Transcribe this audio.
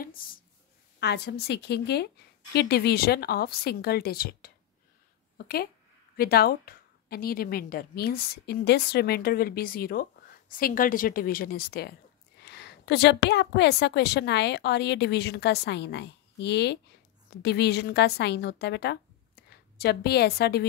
आज हम सीखेंगे कि division of single digit, okay, without any remainder, means in this remainder will be zero, single digit division is there. तो जब भी आपको ऐसा क्वेश्चन आए और ये डिवीजन का साइन आए, ये डिवीजन का साइन होता है बेटा, जब भी ऐसा डिवीजन।